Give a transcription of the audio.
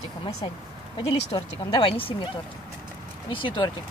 Масянь, поделись тортиком. Давай, неси мне тортик. Неси тортик.